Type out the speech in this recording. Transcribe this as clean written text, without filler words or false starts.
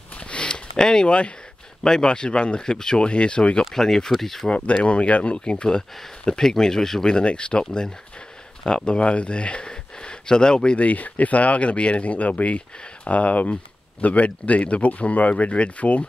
Anyway, maybe I should run the clip short here so we've got plenty of footage for up there when we go looking for the pygmies, which will be the next stop then up the road there. So they'll be the, if they are going to be anything, they'll be the Brook Munro red form.